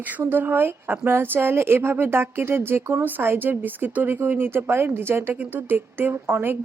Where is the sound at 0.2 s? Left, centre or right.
Right.